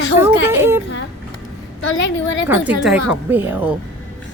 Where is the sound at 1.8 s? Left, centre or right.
Left.